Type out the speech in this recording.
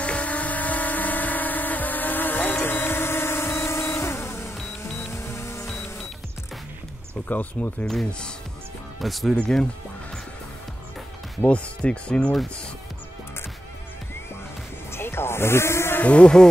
Look how smooth it is. Let's do it again. Both sticks inwards. Take off. That's it. Oh.